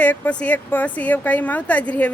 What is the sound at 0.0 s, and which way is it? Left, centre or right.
A woman's voice, centre.